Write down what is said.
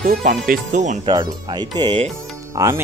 పంపిస్తూ ఉంటాడు. అయితే ఆమె